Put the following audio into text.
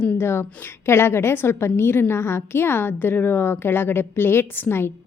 ಒಂದು ಕೆಳಗಡೆ ಸ್ವಲ್ಪ ನೀರನ್ನು ಹಾಕಿ, ಅದರ ಕೆಳಗಡೆ ಪ್ಲೇಟ್ಸ್ನ ಇಟ್ಟು.